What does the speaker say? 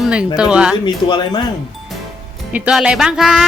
หนึ่งตัว ไหนมาดูซิมีตัวอะไรมั่ง มีตัวอะไรบ้างคะ